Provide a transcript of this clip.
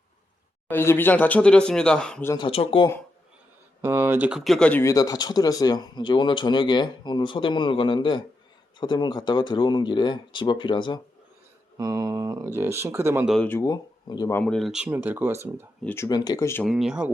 이제 미장 다 쳐드렸습니다. 미장 다 쳤고 이제 급결까지 위에다 다 쳐드렸어요. 이제 오늘 저녁에 오늘 서대문을 가는데 서대문 갔다가 들어오는 길에 집 앞이라서 이제 싱크대만 넣어주고 이제 마무리를 치면 될 것 같습니다. 이제 주변 깨끗이 정리하고.